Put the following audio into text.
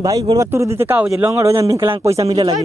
भाई गोड़वा तुर देते का हो जाई, लंगड़ हो जाए, विकलांग पैसा मिले लगी।